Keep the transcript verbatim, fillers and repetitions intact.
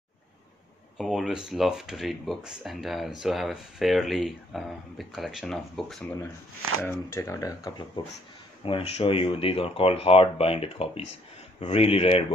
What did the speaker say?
I've always loved to read books, and uh, so I have a fairly uh, big collection of books. I'm gonna um, take out a couple of books. I'm gonna show you. These are called hard binded copies, really rare books.